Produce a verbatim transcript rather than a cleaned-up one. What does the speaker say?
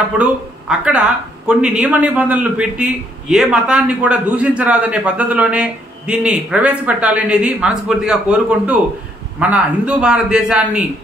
అప్పుడు అక్కడ కొన్ని నియమ నిబంధనలు పెట్టి ఏ మతాన్ని కూడా దూషించరాదనే పద్ధతిలోనే దీన్ని ప్రవేశపెట్టాలి అనేది మనస్ఫూర్తిగా కోరుకుంటూ మన హిందూ భారతదేశాన్ని.